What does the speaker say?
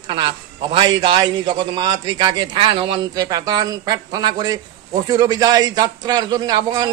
খানা অভয় দায়িনী জগৎমাতৃকাকে ধ্যান মন্ত্রে প্রার্থনা করে অসুর বিদায় যাত্রার জন্য আহ্বান।